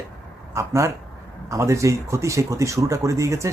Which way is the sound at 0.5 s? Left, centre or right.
Right.